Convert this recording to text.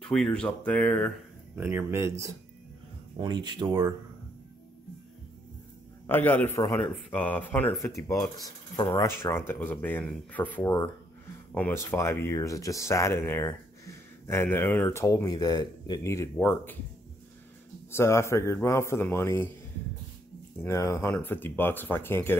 Tweeters up there, then your mids on each door. I got it for 150 bucks from a restaurant that was abandoned for almost 5 years. It just sat in there, and the owner told me that it needed work. So I figured, well, for the money, you know, 150 bucks, if I can't get